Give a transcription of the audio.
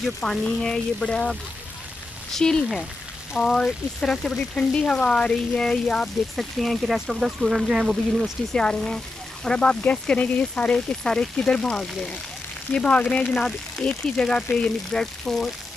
जो पानी है ये बड़ा चिल है और इस तरह से बड़ी ठंडी हवा आ रही है। ये आप देख सकते हैं कि rest of the student जो हैं वो भी यूनिवर्सिटी से आ रहे हैं। और अब आप गेस करें कि ये सारे के सारे किधर भाग रहे हैं। ये भाग रहे हैं जनाब एक ही जगह पे, यानी ब्रेडफोर्ड।